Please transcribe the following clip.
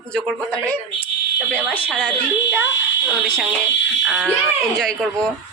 পুজো করবো, তারপরে আবার সারাদিনটা তোমাদের সঙ্গে এনজয় করব।